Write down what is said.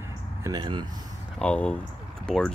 And then all the boards.